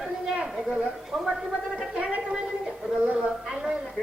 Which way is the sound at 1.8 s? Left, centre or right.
Right.